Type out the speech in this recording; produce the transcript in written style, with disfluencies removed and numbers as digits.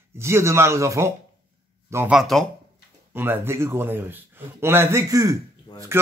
Dire demain à nos enfants, dans 20 ans, on a vécu le coronavirus. On a vécu ce que